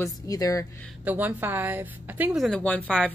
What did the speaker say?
Was either the 1-5, I think it was in the 1-5.